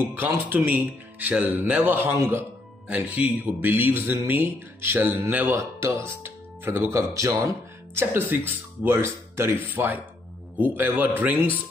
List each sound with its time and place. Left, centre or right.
0.1 s speech: right
5.6 s speech: right
7.0 s speech: right
7.9 s speech: right